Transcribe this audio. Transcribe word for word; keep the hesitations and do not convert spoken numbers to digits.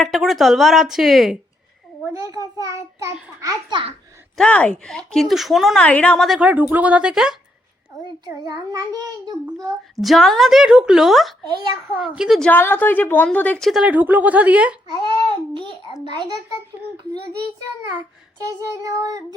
একটা করে তলোয়ার আছে। ওদের কাছে একটা আটা। তাই? কিন্তু শোনো না, এরা আমাদের ঘরে ঢুকলো কোথা থেকে? ওই তো জানলা দিয়ে ঢুকলো। জানলা দিয়ে ঢুকলো? এই দেখো। কিন্তু জানলা তো এই যে বন্ধ দেখছি, তাহলে ঢুকলো কোথা দিয়ে? আরে গে- বাইরেটা তুমি খুলে দিয়েছো না, সেই জন্য। ও।